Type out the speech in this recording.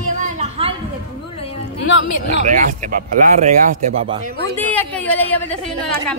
No, no. La regaste, papá, la regaste, papá. Un día que yo le llevé el desayuno a la